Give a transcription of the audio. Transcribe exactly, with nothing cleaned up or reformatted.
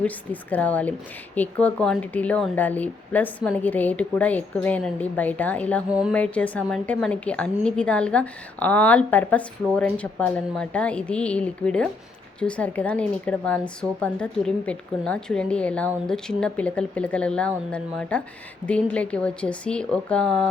Liquids తీసుకురావాలి, ఎక్కువ క్వాంటిటీలో ఉండాలి. ప్లస్ మనకి రేటు కూడా ఎక్కువేనండి బయట. ఇలా హోమ్ మేడ్ చేసామంటే మనకి అన్ని విధాలుగా all purpose floor అని చెప్పాలన్నమాట. ఇది ఈ లిక్విడ్ చూసారు కదా, నేను ఇక్కడ వన్ సోప్ అంతా తురిమి పెట్టుకున్నా. చూడండి ఎలా ఉందో, చిన్న పిలకలు పిలకలలా ఉందన్నమాట. దీంట్లోకి వచ్చేసి ఒక